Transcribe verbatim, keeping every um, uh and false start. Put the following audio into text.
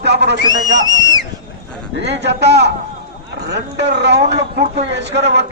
Paper వచ్చింది. ఇంకా ఈ జత రెండు రౌండ్లు పూర్తి చేసుకుని.